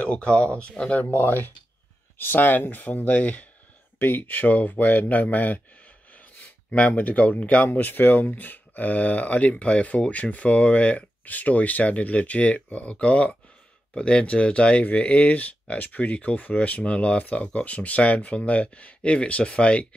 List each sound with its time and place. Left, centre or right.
0.0 s speech: centre
6.1 s gasp: left
7.0 s speech: left